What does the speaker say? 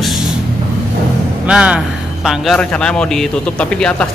Nah, tangga rencananya mau ditutup tapi di atas.